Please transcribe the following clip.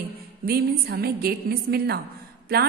We means हमें, gate means मिलना। Plant.